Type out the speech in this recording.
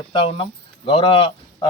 చెప్తా ఉన్నాం. గౌరవ.